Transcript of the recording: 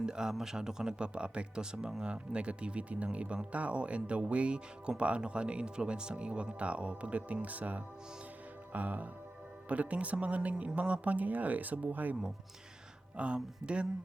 Masyado ka nagpapa-apekto sa mga negativity ng ibang tao and the way kung paano ka na-influence ng ibang tao pagdating sa mga pangyayari sa buhay mo. Then,